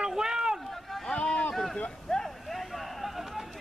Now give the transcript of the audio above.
¡Weón! Ah, pero se va.